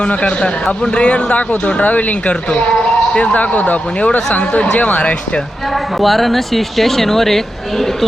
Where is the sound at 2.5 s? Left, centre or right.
Left.